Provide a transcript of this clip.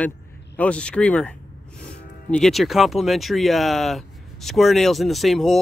That was a screamer. And you get your complimentary square nails in the same hole.